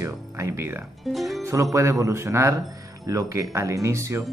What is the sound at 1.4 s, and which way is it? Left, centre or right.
Speech, right.